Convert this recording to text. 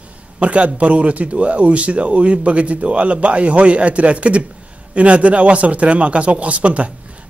Marka aad baruuratid oo oysid oo bagatid oo alla ba'ay hooya aad tiraahd kadib in haddana waa sabir tireemaan, kaas waa ku khasban tahay.